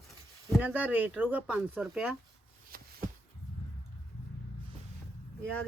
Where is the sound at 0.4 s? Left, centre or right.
Centre.